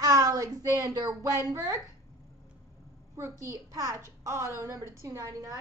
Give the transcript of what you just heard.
Alexander Wennberg, rookie patch auto number 299.